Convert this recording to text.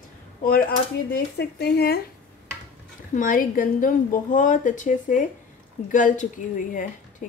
और आप ये देख सकते हैं हमारी गंदम बहुत अच्छे से गल चुकी हुई है, ठीक।